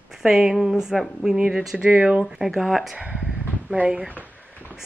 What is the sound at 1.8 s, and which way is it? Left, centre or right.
Speech, right.